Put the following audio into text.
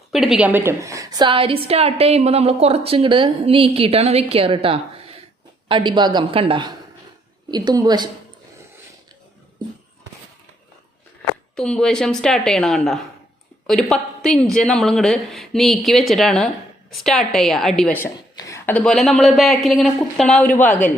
പിടിപ്പിക്കാൻ പറ്റും. സാരി സ്റ്റാർട്ട് ചെയ്യുമ്പോൾ നമ്മൾ കുറച്ചിങ്ങോട്ട് നീക്കിയിട്ടാണ് വെക്കാറ് കേട്ടോ. അടിഭാഗം കണ്ട, ഈ തുമ്പ് വശം സ്റ്റാർട്ട് ചെയ്യണ കണ്ട, ഒരു 10 ഇഞ്ച് നമ്മളിങ്ങോട്ട് നീക്കി വെച്ചിട്ടാണ് സ്റ്റാർട്ട് ചെയ്യുക അടിവശം. അതുപോലെ നമ്മൾ ബാക്കിൽ ഇങ്ങനെ കുത്തണ ഒരു ഭാഗമല്ലേ.